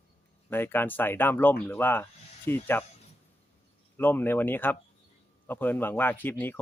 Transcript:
ในการใส่ด้ามร่มหรือว่าที่จับ ร่มในวันนี้ครับ ก็เพลินหวังว่าคลิปนี้